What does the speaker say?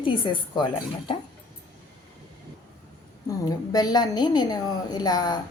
తీసేసుకోవాలన్నమాట. బెల్లాన్ని నేను ఇలా